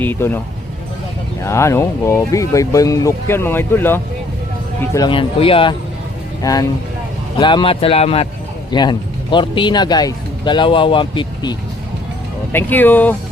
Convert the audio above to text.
Dito, no. Yan, oh. Grabe, iba-iba yung look yan, mga idol, ah. Dito lang yan, kuya. Yan. Salamat, salamat. Yan. Cortina, guys. Dalawa 150. So, thank you.